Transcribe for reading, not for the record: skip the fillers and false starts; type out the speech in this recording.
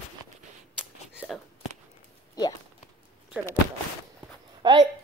So, yeah. Sorry about that. Alright.